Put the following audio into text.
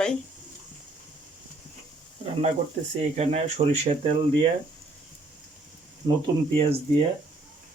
রান্না করতেছি এখানে সরিষা তেল দিয়ে, নতুন পেঁয়াজ দিয়ে।